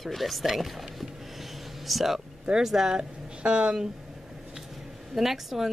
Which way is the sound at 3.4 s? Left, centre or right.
Right.